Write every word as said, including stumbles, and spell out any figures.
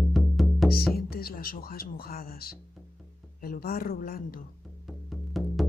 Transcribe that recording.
Sientes las hojas mojadas, el barro blando.